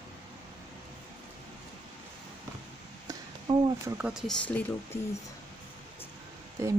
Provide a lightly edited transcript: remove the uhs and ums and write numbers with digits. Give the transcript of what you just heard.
Oh, I forgot his little teeth. They